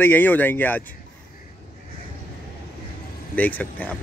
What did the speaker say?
यहीं हो जाएंगे आज। देख सकते हैं आप।